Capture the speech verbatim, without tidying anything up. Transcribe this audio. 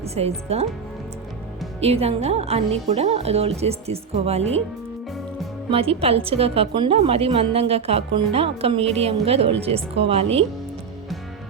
సైజ్గా. ఈ విధంగా అన్నీ కూడా రోల్ చేసి తీసుకోవాలి. మరీ పల్చగా కాకుండా, మరీ మందంగా కాకుండా ఒక మీడియంగా రోల్ చేసుకోవాలి.